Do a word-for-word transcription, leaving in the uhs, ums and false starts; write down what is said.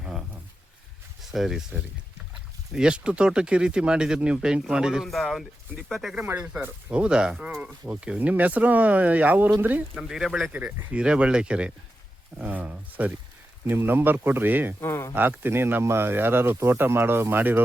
ಹಾಂ ಹಾಂ ಸರಿ ಸರಿ. ಎಷ್ಟು ತೋಟಕ್ಕೆ ಈ ರೀತಿ ಮಾಡಿದಿರಿ ನೀವು, ಪೇಂಟ್ ಮಾಡಿದಿರಿ? ಒಂದು ಒಂದು ಇಪ್ಪತ್ತು ಎಕರೆ ಮಾಡಿದ್ವಿ ಸರ್. ಹೌದಾ? ಹ್ಞೂ. ಓಕೆ. ನಿಮ್ಮ ಹೆಸರು ಯಾವ ಊರು ಅಂದ್ರಿ? ನಮ್ದು ಹಿರೇಬೆಳಕೆರೆ. ಹಿರೇಬಳ್ಳೆಕೆರೆ. ಹಾಂ, ಸರಿ. ನಿಮ್ಮ ನಂಬರ್ ಕೊಡ್ರಿ, ಹ್ಞೂ. ಹಾಕ್ತೀನಿ. ನಮ್ಮ ಯಾರು ತೋಟ ಮಾಡೋ ಮಾಡಿರೋ.